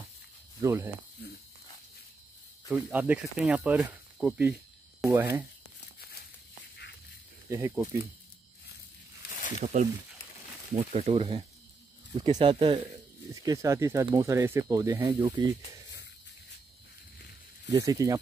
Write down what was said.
Role है। तो आप देख सकते हैं यहाँ पर कॉपी हुआ है, यह है कॉपी, इसका फल बहुत कठोर है। इसके साथ ही साथ बहुत सारे ऐसे पौधे हैं जो कि जैसे कि यहाँ।